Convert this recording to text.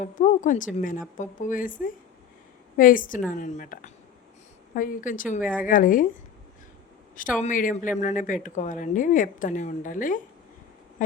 పప్పు కొంచెం మినప్పప్పు వేసి వేయిస్తున్నాను అనమాట. అవి కొంచెం వేగాలి. స్టవ్ మీడియం ఫ్లేమ్లోనే పెట్టుకోవాలండి, వేపుతూనే ఉండాలి.